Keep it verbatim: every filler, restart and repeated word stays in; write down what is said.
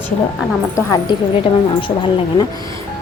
ছিল। আর আমার তো হাড্ডি ফেভারিট, আমার মাংস ভালো লাগে না।